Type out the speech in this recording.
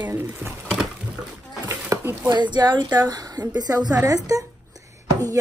Y pues ya ahorita empecé a usar este. Y